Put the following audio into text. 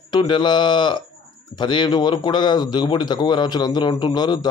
నెల 15 వరకు కూడా దిగుబడి తక్కువగా రావచ్చు అందరూ అంటున్నారు.